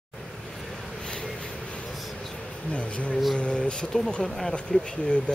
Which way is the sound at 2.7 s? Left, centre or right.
Left.